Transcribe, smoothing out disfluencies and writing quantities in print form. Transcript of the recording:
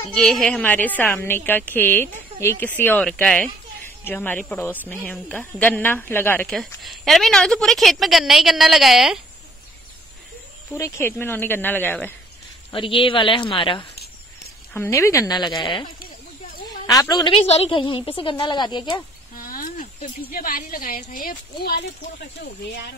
ये है हमारे सामने का खेत, ये किसी और का है जो हमारे पड़ोस में है, उनका गन्ना लगा रखा है। यार मैं इन्होंने तो पूरे खेत में गन्ना ही गन्ना लगाया है, पूरे खेत में इन्होंने गन्ना लगाया हुआ है। और ये वाला है हमारा, हमने भी गन्ना लगाया है। आप लोगों ने भी इस बार यहीं पे से गन्ना लगा दिया क्या? हाँ, तो पिछले बार ही लगाया था। ये वो वाले फूल कैसे हो गए यार।